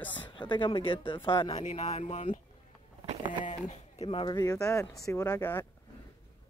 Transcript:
I think I'm gonna get the $5.99 one and give my review of that, see what I got.